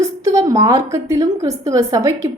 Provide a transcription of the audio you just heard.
கிறிஸ்துவ மார்க்கத்திலும் கிறிஸ்துவ சபைக்கு.